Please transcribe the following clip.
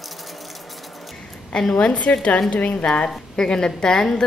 And once you're done doing that, you're gonna bend the